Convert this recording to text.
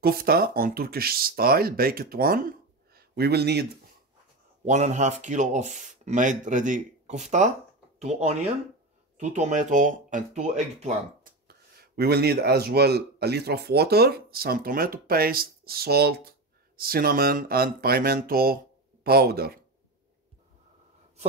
Kofta on Turkish style, baked one. We will need 1.5 kilo of made ready kofta, 2 onion, 2 tomato and 2 eggplant. We will need as well a liter of water, some tomato paste, salt, cinnamon and pimento powder.